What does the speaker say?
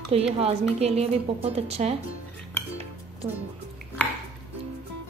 तो ये हाजमे के लिए भी बहुत अच्छा है। तो।